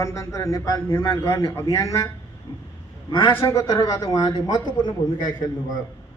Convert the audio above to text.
गणतन्त्र नेपाल निर्माण गर्ने अभियानमा महासङ्घको तर्फबाट उहाँले महत्त्वपूर्ण भूमिका खेल्नुभयो।